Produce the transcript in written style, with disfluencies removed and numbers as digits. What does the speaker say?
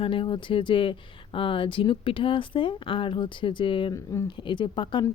এখানে হচ্ছে যে ঝিনুক পিঠা আছে, আর হচ্ছে যে এই যে পাকান।